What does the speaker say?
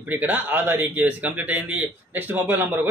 ఇప్పుడు ఇక్కడ Aadhaar eKYC complete అయింది. Next mobile number.